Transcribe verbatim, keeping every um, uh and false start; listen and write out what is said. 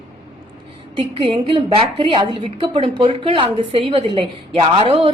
திக்கு எங்கிலும் பேக்கரி, அதில் விற்கப்படும் பொருட்கள் அங்கு செய்வதில்லை. யாரோ.